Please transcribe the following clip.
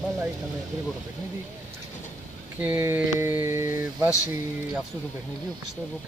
Μπάλα, είχαν γρήγορο παιχνίδι και βάσει αυτού του παιχνιδιού πιστεύω.